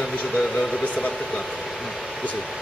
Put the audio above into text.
Invece da questa parte qua, no, così.